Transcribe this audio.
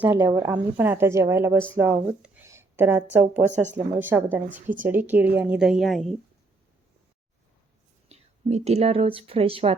झाल्यावर आम्ही पण आता जेवायला बसलो आहोत. तर आजचा उपवास असल्यामुळे साबुदाण्याची खिचडी, केळी आणि दही आहे. मी तिला रोज फ्रेश.